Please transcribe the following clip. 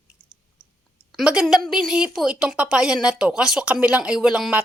Magandang binhi po itong papaya na to, kaso kami lang ay walang.